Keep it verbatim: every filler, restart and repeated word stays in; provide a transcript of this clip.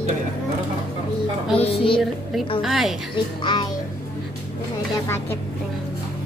Aussie rib eye. Rib eye. Terus ada paket.